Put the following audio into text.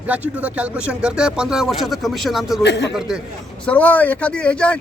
ग्रॅच्युटीचं calculation करते, 15 वर्षाचं commission आमचं गृहीत पकडते. सर्व एखादी एजंट.